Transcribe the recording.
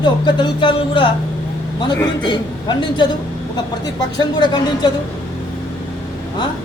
ఒక్క తెలుగు ఛానల్ కూడా మన గురించి ఖండించదు, ఒక ప్రతిపక్షం కూడా ఖండించదు.